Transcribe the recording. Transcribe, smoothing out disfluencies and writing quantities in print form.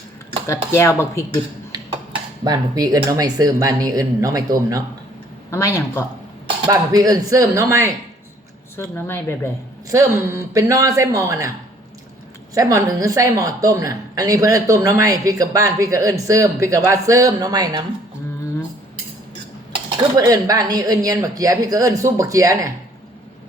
กับแจ่วบักพริกดิบ บ้านพวกพี่เอิ้นหน่อไม้เสริมบ้านนี้เอิ้นหน่อไม้ต้มเนาะ หน่อไม้หยังเกาะ บ้านพวกพี่เอิ้นเสริมหน่อไม้ เสริมหน่อไม้แบบใด เสริมเป็นหน่อใส่หม้อน่ะใส่หม้อหนึ่งใส่หม้อต้มน่ะ อันนี้เพิ่นเอิ้นต้มหน่อไม้พี่กับบ้านพี่ก็เอิ้นเสริมพี่ก็ว่าเสริมหน่อไม้น้ำ อืม คือเพิ่นเอิ้นบ้านนี้เอิ้นเย็นบักเขียพี่ก็เอิ้นซุปบักเขียเนี่ย